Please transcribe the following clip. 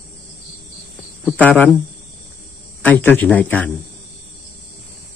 Putaran idle dinaikkan.